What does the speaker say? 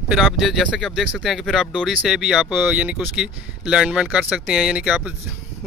फिर आप जैसा कि आप देख सकते हैं कि फिर आप डोरी से भी आप यानी कि उसकी अलाइनमेंट कर सकते हैं, यानी कि आप।